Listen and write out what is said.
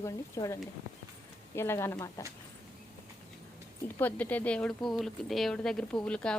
ఇదిగోండి చూడండి, ఇలాగనమాట. ఇది పొద్దుటే దేవుడి దగ్గర పువ్వులు.